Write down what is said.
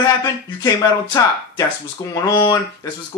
Happened? You came out on top. That's what's going on. That's what's going